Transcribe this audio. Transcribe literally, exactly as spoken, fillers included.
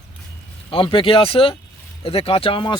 আম পেকে আসে, এতে কাঁচা আম।